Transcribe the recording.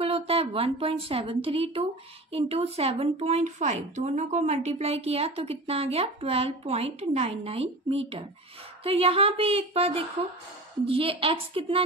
होता है 1.732 इंटू 7.5, दोनों को मल्टीप्लाई किया तो कितना आ गया 12.99 मीटर। तो यहाँ पे एक बार देखो ये x कितना।